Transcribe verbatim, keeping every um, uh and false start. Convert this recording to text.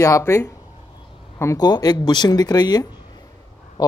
यहाँ पे हमको एक बुशिंग दिख रही है।